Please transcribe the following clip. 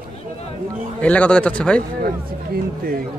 এগুলা কত করে চাচ্ছে ভাই? কিনতে।